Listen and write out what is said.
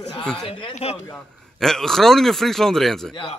Ja, in Drenthe ook dan. Groningen, Friesland, Drenthe. Ja.